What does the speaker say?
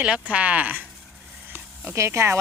แล้วค่ะ โอเคค่ะ